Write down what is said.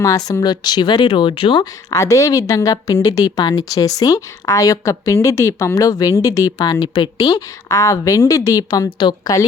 మాసంలో చివరి రోజు అదే విధంగా పిండి దీపాన్ని చేసి ఆ యొక్క పిండి దీపంలో వెండి దీపాన్ని పెట్టి ఆ వెండి దీపంతో కలిపి.